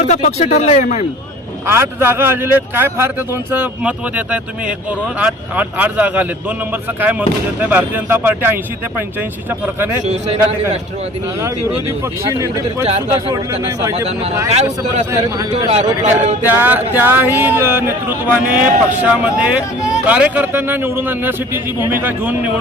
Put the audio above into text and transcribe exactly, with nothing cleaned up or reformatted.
पक्ष ठरलाय एमआयएम. आठ जागा आलेल्या आहेत, काय फार त्या दोनचं महत्व देत आहे तुम्ही हे करून? आठ आठ आठ जागा आलेत, दोन नंबरचं काय महत्व देत आहे? भारतीय जनता पार्टी ऐंशी ते पंच्याऐंशीच्या फरकाने त्या शिवसेना आणि ठिकाणी. राष्ट्रवादीने युती केली होती. आता कुठेतरी चार जागांवर त्यांना समाधान माना. काय उत्तर असणार आहे? तुमच्यावर आरोप लावले होते. त्या त्याही नेतृत्वाने पक्षामध्ये कार्यकर्त्यांना निवडून आणण्यासाठी जी भूमिका घेऊन निवडणूक.